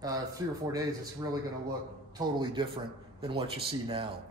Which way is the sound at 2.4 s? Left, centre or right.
Centre.